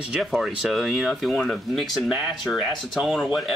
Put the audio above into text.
Jeff Hardy. So, you know, if you wanted to mix and match or acetone or whatever.